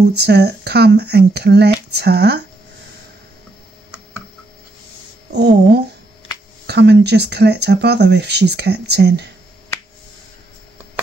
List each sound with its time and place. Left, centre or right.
0.0 s speech: right
5.3 s speech: right